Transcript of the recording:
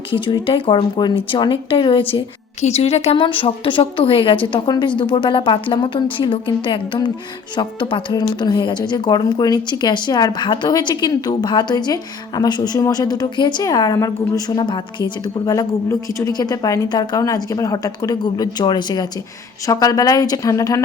খিচুড়িটাই গরম করে নিচ্ছি, অনেকটাই রয়েছে। খিচুড়িটা কেমন শক্ত শক্ত হয়ে গেছে, তখন বেশ দুপুরবেলা পাতলা মতন ছিল, কিন্তু একদম শক্ত পাথরের মতন হয়ে গেছে। ওই যে গরম করে নিচ্ছি গ্যাসে। আর ভাতও হয়েছে, কিন্তু ভাত ওই যে আমার শ্বশুরমশাই দুটো খেয়েছে আর আমার গুবলু সোনা ভাত খেয়েছে। দুপুরবেলা গুবলু খিচুড়ি খেতে পারেনি, তার কারণ আজকে আবার হঠাৎ করে গুবলুর জ্বর এসে গেছে। সকালবেলায় ওই যে ঠান্ডা ঠান্ডা।